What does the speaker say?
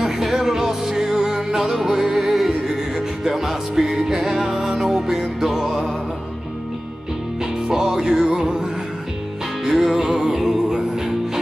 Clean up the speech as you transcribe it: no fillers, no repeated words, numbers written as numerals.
Have lost you another way. There must be an open door for you, you.